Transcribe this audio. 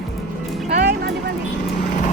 Hai, mandi mandi.